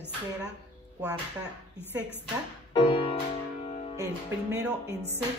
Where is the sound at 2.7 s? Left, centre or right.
Centre.